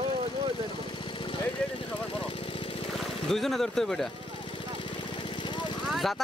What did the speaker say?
দুইজনে ধরতে হবে এটা।